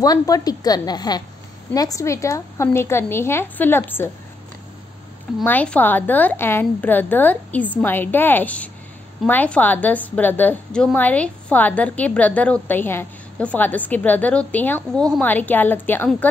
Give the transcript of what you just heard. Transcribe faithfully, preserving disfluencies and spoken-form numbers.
One पर टिक करना है। नेक्स्ट बेटा हमने करने हैं fill ups. My father and brother is my dash. My father's brother, जो हमारे फादर के ब्रदर होते हैं, जो फादर्स के ब्रदर होते हैं वो हमारे क्या लगते हैं, अंकल।